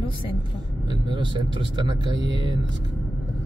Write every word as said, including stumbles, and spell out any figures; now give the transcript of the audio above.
Centro. El mero centro, están acá en...